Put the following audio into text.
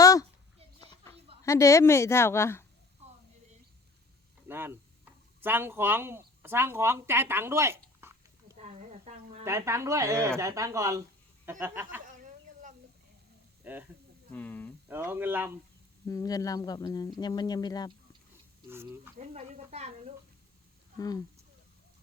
อ ฮันเดเมเท่ากะ นั่น สั่งของ สั่งของจ่ายตังค์ด้วย จ่ายตังค์ด้วย เออ จ่ายตังค์ก่อน เออ เอาเงินลำ เงินลำกับอันนั้นมันยังไม่รับ อืม เห็นบ่อยู่กับตานะลูก อืม